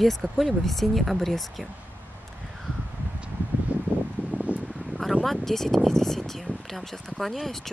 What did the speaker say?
Без какой-либо весенней обрезки. Аромат 10 из 10. Прямо сейчас наклоняюсь.